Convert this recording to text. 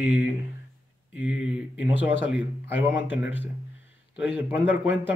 Y no se va a salir, ahí va a mantenerse. Entonces, si se pueden dar cuenta,